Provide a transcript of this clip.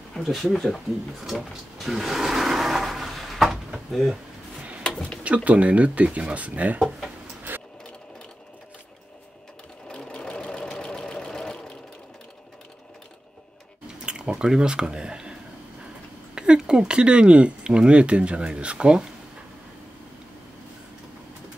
じゃあ閉めちゃっていいですか。閉めちゃって。ちょっとね、縫っていきますね。わかりますかね。結構綺麗に縫えてんじゃないですか。